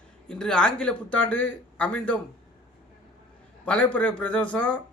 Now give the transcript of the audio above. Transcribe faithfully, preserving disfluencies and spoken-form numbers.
இன்று ஆங்கில புத்தாண்டு அமைந்தும் வளர்பிறை பிரதோஷம்.